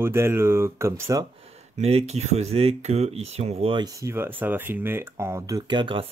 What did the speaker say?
Modèle comme ça, mais qui faisait que ici on voit ici ça va filmer en 2K grâce